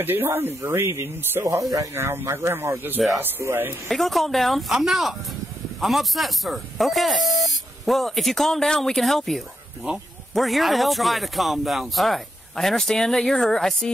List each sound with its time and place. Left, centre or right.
0.0 s speech: right
2.0 s speech: right
3.9 s speech: centre